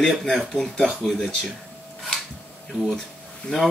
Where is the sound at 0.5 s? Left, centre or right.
Centre.